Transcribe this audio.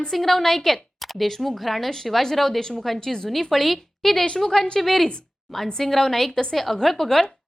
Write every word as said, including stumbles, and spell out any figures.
मानसिंगराव नाईक आहेत. देशमुख घराणं शिवाजीराव देशमुखांची जुनी फळी ही देशमुखांची बेरीज. मानसिंगराव नाईक तसे अघळपघळ.